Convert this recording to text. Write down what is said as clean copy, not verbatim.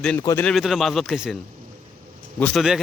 কদিনের ভিতরে মাছ ভাত খাইছেন? গোস্ত দিয়ে?